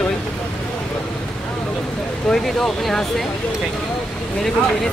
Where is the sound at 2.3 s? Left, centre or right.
Centre.